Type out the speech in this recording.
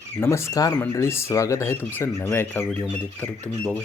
नमस्कार मंडळी, स्वागत आहे तुमचं नव्या एका व्हिडिओमध्ये. तर तुम्ही बघू.